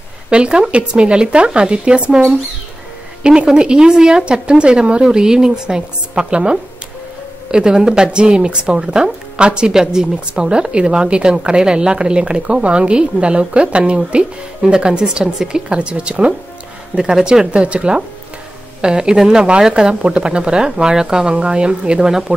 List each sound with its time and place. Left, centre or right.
0.3 s a woman's voice: right